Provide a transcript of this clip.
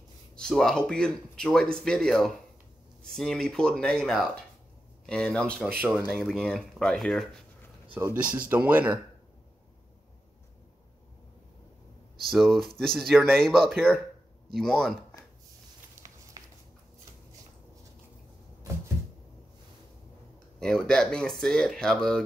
So I hope you enjoyed this video, seeing me pull the name out. And I'm just going to show the name again right here. So this is the winner. So if this is your name up here, you won. And with that being said, have a